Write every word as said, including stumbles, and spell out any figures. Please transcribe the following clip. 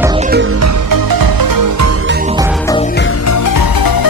(no speech)